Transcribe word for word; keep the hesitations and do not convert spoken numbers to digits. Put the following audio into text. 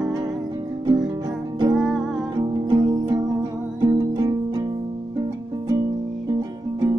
Hanggang ngayon. Hindi.